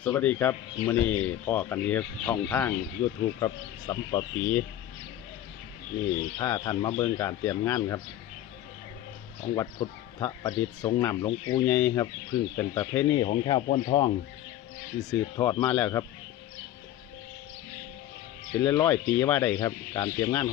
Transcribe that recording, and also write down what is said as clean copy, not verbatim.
สวัสดีครับมื้อนี้พ้อกันที่ช่องทาง YouTube ครับสัมปปี นี่พาท่านมาเบิ่งการเตรียมงานครับ ของวัดพุทธประดิษฐ์สรงน้ำหลวงปู่ใหญ่ครับเพิ่งเป็นประเพณีของชาวโพนทอง ที่สืบทอดมาแล้วครับ เป็นร้อยๆปีว่าได้ครับ การเตรียมงาน